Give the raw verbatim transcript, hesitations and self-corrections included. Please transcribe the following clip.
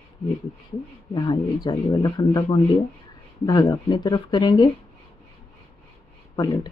ये देखिए यहाँ ये जाली वाला फंदा बुन लिया, धागा अपनी तरफ करेंगे, पलट।